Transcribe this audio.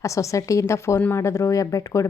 ಆ ಸೊಸೈಟಿಯಿಂದ ಫೋನ್ ಮಾಡಿದ್ರು, ಹೆಬ್ಬೆಟ್ಟು.